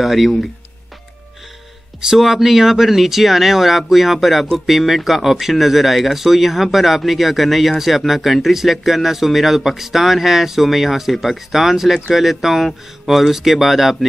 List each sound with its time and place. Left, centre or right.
0.0 s speech: centre
2.0 s speech: centre